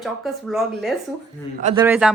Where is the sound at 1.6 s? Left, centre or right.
Right.